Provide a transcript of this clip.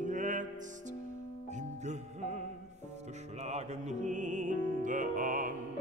Jetzt im Gehöfte schlagen Hunde an.